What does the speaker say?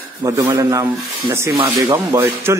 ভদ্রমহিলার নাম নাসিমা বেগম, বয়স 40।